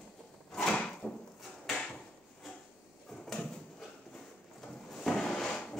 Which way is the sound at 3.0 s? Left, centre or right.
Centre.